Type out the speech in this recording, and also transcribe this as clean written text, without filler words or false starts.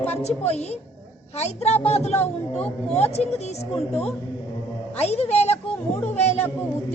మర్చిపోయి హైదరాబాద్లో ఉంటూ కోచింగ్ తీసుకుంటూ 5,000కు 3,000కు.